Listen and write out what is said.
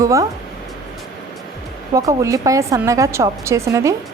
ఒక ఉల్లిపాయ సన్నగా చాప్ చేసినది.